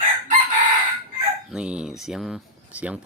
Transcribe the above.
นี่เสียง